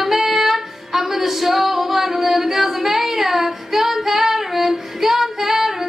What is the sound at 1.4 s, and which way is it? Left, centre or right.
Singing, centre.